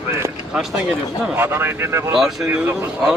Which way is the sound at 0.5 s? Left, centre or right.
Centre.